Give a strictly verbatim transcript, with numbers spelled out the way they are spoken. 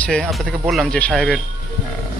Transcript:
আপনাদেরকে বললাম যে সাহেবের।